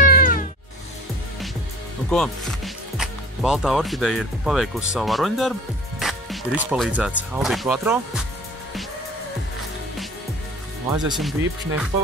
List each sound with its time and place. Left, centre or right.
0.0 s cat: left
2.0 s speech: centre
10.9 s speech: centre